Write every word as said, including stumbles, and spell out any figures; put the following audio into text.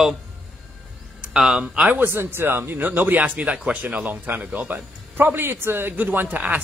Um, I wasn't, um, you know, nobody asked me that question a long time ago, but probably it's a good one to ask.